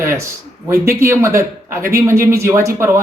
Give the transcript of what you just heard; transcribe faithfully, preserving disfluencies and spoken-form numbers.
वैद्यकीय मदत अगदी म्हणजे मी जीवाची पर्वा.